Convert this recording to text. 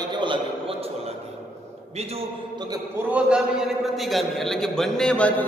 કેવો લાગે? ઓછો લાગે. બીજું તો કે પૂર્વગામી અને પ્રતિગામી, એટલે કે બંને બાજુ.